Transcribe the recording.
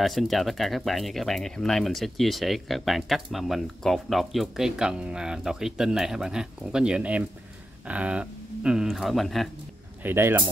Xin chào tất cả các bạn nha các bạn. Ngày hôm nay mình sẽ chia sẻ các bạn cách mà mình cột đọt vô cái cần đọt thủy tinh này các bạn ha. Cũng có nhiều anh em hỏi mình ha. Thì đây là một.